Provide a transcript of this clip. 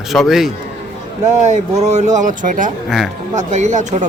সব এই? না, এই বড় হইলো আমার ছয়টা। হ্যাঁ। বাদ বাকিলা ছোট।